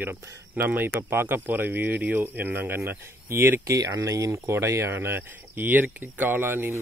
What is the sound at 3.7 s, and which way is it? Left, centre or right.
Speech, right.